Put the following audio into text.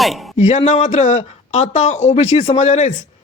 यांना मात्र आता ओबीसी समाजानेच.